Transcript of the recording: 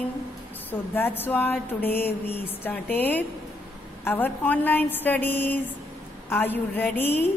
So that's why today we started our online studies. Are you ready?